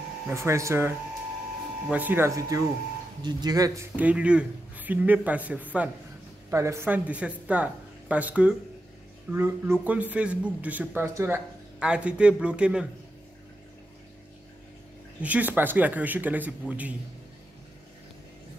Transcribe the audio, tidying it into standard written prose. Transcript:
Mes frères et sœurs, voici la vidéo du direct qui a eu lieu, filmé par ses fans, par les fans de cette star, parce que le compte Facebook de ce pasteur a été bloqué même. Juste parce qu'il y a quelque chose qui allait se produire.